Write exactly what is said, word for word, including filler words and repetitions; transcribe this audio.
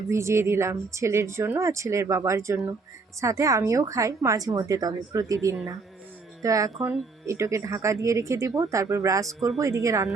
ভিজিয়ে দিলাম ছেলের জন্য আর ছেলের বাবার জন্য, সাথে আমিও খাই মাঝে মধ্যে, তবে প্রতিদিন না। তো এখন এটাকে ঢাকা দিয়ে রেখে দেবো, তারপর ব্রাশ করব। এদিকে রান্না।